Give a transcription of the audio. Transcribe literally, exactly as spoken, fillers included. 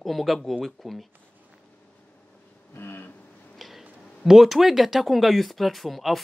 Omugagga ow'ekkumi. Bw'otwegattako nga Youth Platform.